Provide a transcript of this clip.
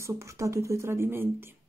Sopportato i tuoi tradimenti.